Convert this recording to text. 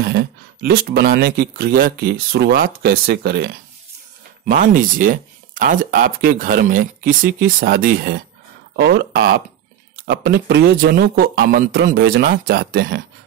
हैं लिस्ट बनाने की क्रिया की शुरुआत कैसे करें। मान लीजिए आज आपके घर में किसी की शादी है और आप अपने प्रियजनों को आमंत्रण भेजना चाहते हैं।